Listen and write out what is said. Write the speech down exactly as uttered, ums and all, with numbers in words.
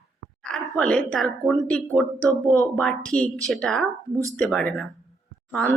তার ফলে তার কোনটি কর্তব্য বা ঠিক সেটা বুঝতে পারে না।